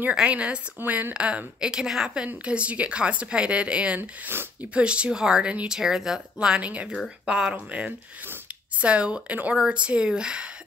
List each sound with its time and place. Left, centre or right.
0.1 s a woman's voice: centre
4.3 s speech: right
4.7 s a woman's voice: centre